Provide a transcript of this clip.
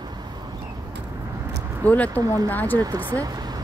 Davlat tomonidan ajratilsa.